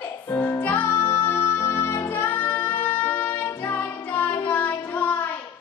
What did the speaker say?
Die, die, die, die, die, die.